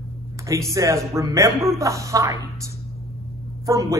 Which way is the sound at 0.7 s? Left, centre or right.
Centre.